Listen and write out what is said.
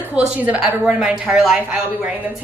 The coolest jeans I've ever worn in my entire life. I will be wearing them